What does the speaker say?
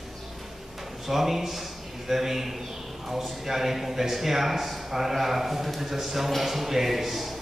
Os homens, eles devem auxiliar aí com 10 reais para a confraternização das mulheres.